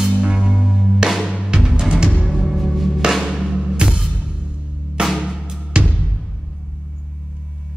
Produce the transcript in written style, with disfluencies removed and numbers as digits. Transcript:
(no speech)